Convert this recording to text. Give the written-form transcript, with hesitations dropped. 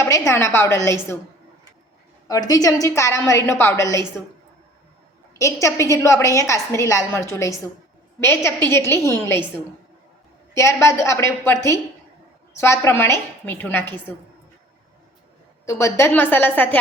આપણે ધાણા પાવડર લઈશું. અડધી ચમચી કાળા મરીનો પાવડર લઈશું. એક ચપટી જેટલું આપણે અહીંયા કાશ્મીરી લાલ મરચું લઈશું. 2 ચપટી જેટલી હિંગ લઈશું. ત્યારબાદ આપણે ઉપરથી સ્વાદ પ્રમાણે મીઠું નાખીશું. તો બધા જ મસાલા સાથે.